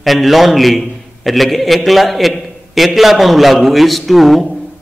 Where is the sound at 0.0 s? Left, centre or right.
Centre.